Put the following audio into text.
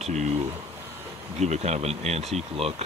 To give it kind of an antique look.